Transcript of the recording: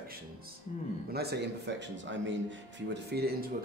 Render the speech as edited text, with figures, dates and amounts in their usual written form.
When I say imperfections, I mean if you were to feed it into a